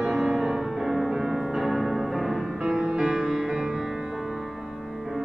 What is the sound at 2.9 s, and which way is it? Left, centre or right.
Music, centre.